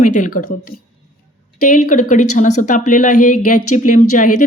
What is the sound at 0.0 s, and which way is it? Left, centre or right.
Speech, left.